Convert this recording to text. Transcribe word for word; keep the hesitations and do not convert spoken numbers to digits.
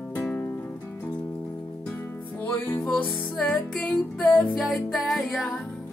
Foi você quem teve a ideia.